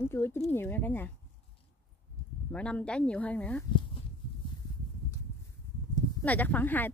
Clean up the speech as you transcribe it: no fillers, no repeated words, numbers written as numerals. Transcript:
Chưa chín nhiều nha cả nhà. Mỗi năm trái nhiều hơn nữa. Cái này chắc khoảng 2.